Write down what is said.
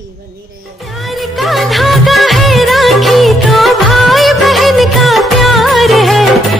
बनी रहे। प्यार का धागा है राखी तो भाई बहन का प्यार है।